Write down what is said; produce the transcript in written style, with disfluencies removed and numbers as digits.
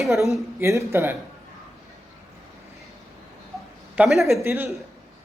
அனைவரும் எதிர்த்தனர். தமிழகத்தில்.